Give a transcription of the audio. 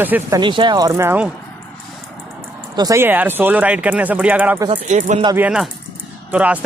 सिर्फ तनिष है और मैं हूँ, तो सही है यार। सोलो राइड करने से बढ़िया अगर आपके साथ एक बंदा भी है ना तो रास्ते।